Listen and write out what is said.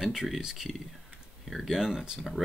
Entries key. Here again, that's an array.